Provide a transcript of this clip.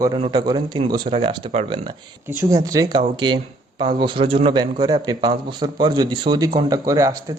করেন, ওটা করেন, 3 বছর আগে আসতে পারবেন না। কিছু ক্ষেত্রে কাউকে 5 বছরের জন্য ব্যান করে, আপনি 5 বছর পর যদি সৌদি কন্ট্যাক্ট করে আসতে